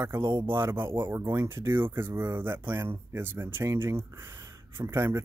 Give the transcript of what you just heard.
Talk a little bit about what we're going to do because that plan has been changing from time to